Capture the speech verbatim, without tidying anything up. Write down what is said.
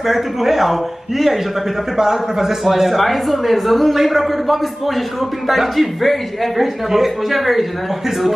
Perto do real. E aí, J P, tá preparado pra fazer esse desafio? Olha, Mais ou menos. Eu não lembro a cor do Bob Esponja, acho que eu vou pintar ele de verde. É verde, né? Bob Esponja é verde, né? Bob Esponja.